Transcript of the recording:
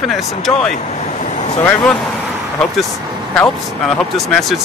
Happiness and joy. So everyone, I hope this helps, and I hope this message